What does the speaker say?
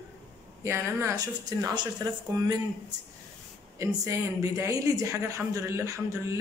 يعني أنا شفت ان 10,000 comment إنسان بيدعي لي، دي حاجة الحمد لله الحمد لله.